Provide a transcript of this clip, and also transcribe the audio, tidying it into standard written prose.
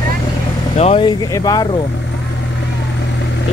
No, es barro.